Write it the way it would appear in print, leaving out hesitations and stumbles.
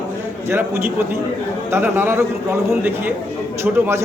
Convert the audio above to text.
যারা পুঁজিপতি তারা নানা রকম প্রলোভন দেখিয়ে ছোট মাঝারি।